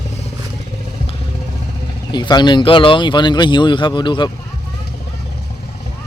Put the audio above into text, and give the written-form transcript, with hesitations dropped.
อีกฝั่งหนึ่งก็ร้องอีกฝั่งหนึ่งก็หิวอยู่ครับดูครับ